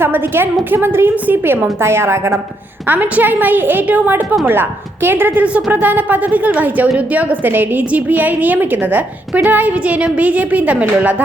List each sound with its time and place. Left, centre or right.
0.0 s a woman's voice: right
2.8 s a woman's voice: right